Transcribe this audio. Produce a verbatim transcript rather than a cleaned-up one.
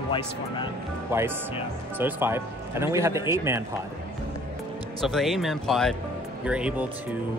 Weiss format. Weiss. Yeah. So there's five. And then we have the eight-man pod. So for the eight-man pod, you're able to